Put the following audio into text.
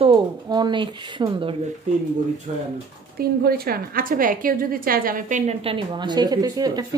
অনেক সুন্দর। 3 ভরি 6 আনা। 3 ভরি 6 আনা। আচ্ছা ভাইয়া, কেউ যদি চায় যে আমি পেন্ডেন্টটা নিব না, সেই ক্ষেত্রে কি এটা?